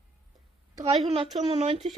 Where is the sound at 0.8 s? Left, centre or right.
Centre.